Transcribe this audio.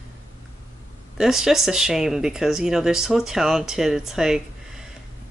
That's just a shame because, you know, they're so talented. It's like,